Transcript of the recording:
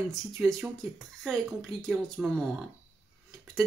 Une situation qui est très compliquée en ce moment, hein. Peut-être.